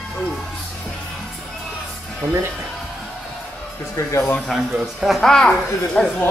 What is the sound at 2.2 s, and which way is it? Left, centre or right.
Speech, right.